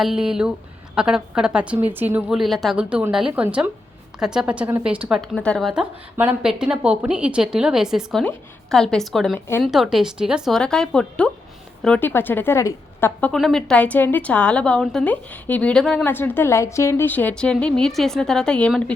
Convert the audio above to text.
పల్లీలు, అక్కడక్కడ పచ్చిమిర్చి, నువ్వులు ఇలా తగులుతూ ఉండాలి. కొంచెం కచ్చపచ్చగా పేస్ట్ పట్టుకున్న తర్వాత మనం పెట్టిన పోపుని ఈ చట్నీలో వేసేసుకొని కలిపేసుకోవడమే. ఎంతో టేస్టీగా సొరకాయ పొట్టు రోటీ పచ్చడి అయితే రెడీ. తప్పకుండా మీరు ట్రై చేయండి, చాలా బాగుంటుంది. ఈ వీడియో కనుక నచ్చినట్లయితే లైక్ చేయండి, షేర్ చేయండి. మీరు చేసిన తర్వాత ఏమనిపించింది?